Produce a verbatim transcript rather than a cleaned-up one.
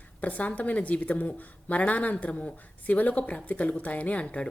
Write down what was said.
ప్రశాంతమైన జీవితము, మరణానంతరము శివలోక ప్రాప్తి కలుగుతాయని అంటాడు.